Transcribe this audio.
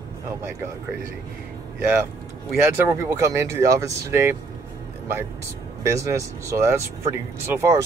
Oh my god, crazy. Yeah, we had several people come into the office today in my business, so that's pretty, so far.